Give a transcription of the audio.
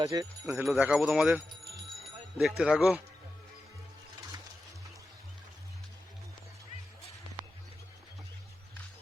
আছে, সেগুলো দেখাবো তোমাদের, দেখতে থাকো।